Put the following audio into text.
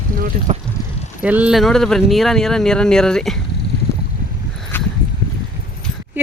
ನೋಡ್ರಿಪ್ಪ, ಎಲ್ಲ ನೋಡಿದ್ರೆ ಬರೀ ನೀರ ನೀರ ನೀರ ನೀರ ರೀ.